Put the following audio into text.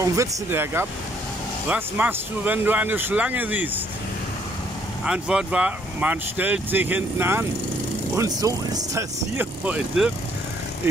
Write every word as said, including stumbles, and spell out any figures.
Einen Witz hinterher gab. Was machst du, wenn du eine Schlange siehst? Antwort war, man stellt sich hinten an. Und so ist das hier heute.